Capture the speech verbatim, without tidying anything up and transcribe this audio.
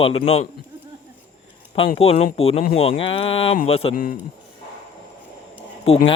แล้วเนาะ พังโพ้นหลวงปู่น้ำหัวงามว่าซั่น ปลูกงา